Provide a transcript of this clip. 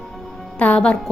তা আবার।